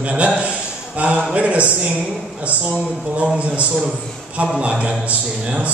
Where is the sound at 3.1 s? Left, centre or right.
Right.